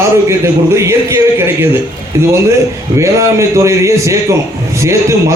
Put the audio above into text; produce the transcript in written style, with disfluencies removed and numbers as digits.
ஆரோக்கியத்தை கொடுக்குது, இயற்கையாகவே கிடைக்கிது. இது வந்து வேளாண்மை துறையிலேயே சேர்க்கணும். சேர்த்து.